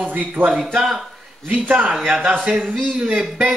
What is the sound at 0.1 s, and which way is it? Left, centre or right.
Speech, right.